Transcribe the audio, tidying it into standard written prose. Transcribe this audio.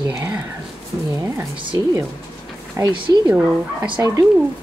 Yeah, yeah, I see you. I see you. Yes, I do.